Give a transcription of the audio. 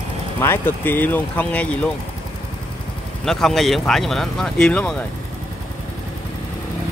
Máy cực kỳ im luôn, không nghe gì luôn. Nó không nghe gì không phải nhưng mà nó im lắm mọi người.